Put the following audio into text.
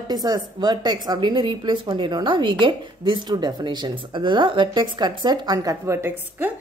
Vertex அப்படின்னு replace பண்ணிட்டோம்னா we get these two definitions. அதுதான் vertex cut set and cut vertexக்கு.